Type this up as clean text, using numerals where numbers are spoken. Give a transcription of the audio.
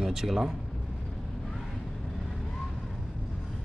வச்சுக்கலாம்.